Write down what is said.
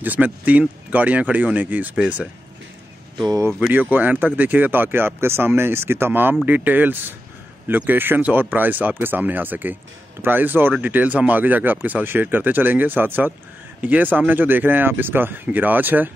जिसमें 3 गाड़ियाँ खड़ी होने की स्पेस है। तो वीडियो को एंड तक देखिएगा ताकि आपके सामने इसकी तमाम डिटेल्स, लोकेशंस और प्राइस आपके सामने आ सके। तो प्राइस और डिटेल्स हम आगे जाकर आपके साथ शेयर करते चलेंगे। साथ साथ ये सामने जो देख रहे हैं आप, इसका गैराज है।